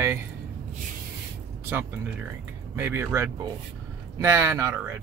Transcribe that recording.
Something to drink. Maybe a Red Bull. Nah, not a Red